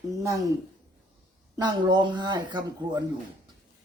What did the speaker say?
นั่งร้องไห้คร่ำครวญอยู่